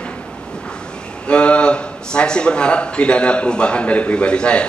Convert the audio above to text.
Saya sih berharap tidak ada perubahan dari pribadi saya.